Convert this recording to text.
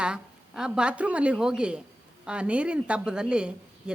ಬಾತ್ರೂಮಲ್ಲಿ ಹೋಗಿ ಆ ನೀರಿನ ತಬ್ಬದಲ್ಲಿ.